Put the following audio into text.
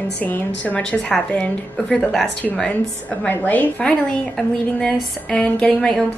Insane. So much has happened over the last 2 months of my life. Finally, I'm leaving this and getting my own